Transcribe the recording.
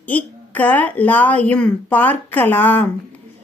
இக்கலாயும் பார்க்கலாம்.